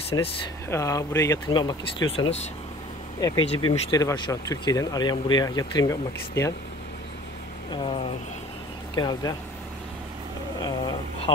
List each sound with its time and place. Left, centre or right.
0.1 s speech: centre
7.7 s speech: centre
10.6 s speech: centre